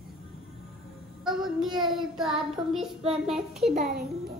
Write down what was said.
अब गया है तो अब हम इसमें मेथी डालेंगे।